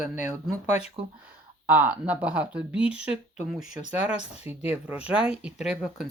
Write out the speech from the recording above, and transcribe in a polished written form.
Не одну пачку, а набагато більше, тому що зараз йде врожай і треба